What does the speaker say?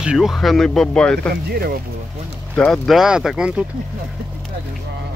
Ёханы бабай. Там дерево было, понял? Да, так он тут.